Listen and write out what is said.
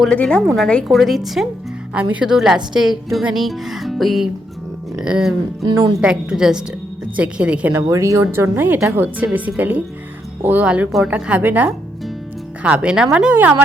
বলে দিলাম, ওনারাই করে দিচ্ছেন। আমি শুধু লাস্টে একটুখানি ওই নুনটা একটু জাস্ট চেখে দেখে নেবো। রিওর জন্যই এটা হচ্ছে বেসিক্যালি। ও আলুর পরোটা খাবে না, খাবে না মানে ওই আমার।